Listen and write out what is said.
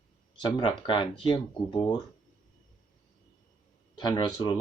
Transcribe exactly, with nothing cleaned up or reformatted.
สำหรับการเยี่ยมกูโบร์ ท่านรอซูลุล